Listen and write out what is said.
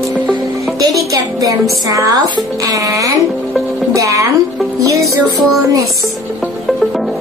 Dedicate themselves and them usefulness.